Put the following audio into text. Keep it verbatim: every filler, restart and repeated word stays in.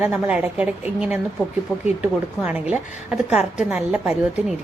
നമ്മൾ ഇടയ്ക്കിടയ്ക്ക് ഇങ്ങനെ ഒന്ന് പൊക്കി പൊക്കി ഇട്ട് കൊടുക്കുകയാണെങ്കിൽ അത് കറക്റ്റ് നല്ല പരുവത്തിന്.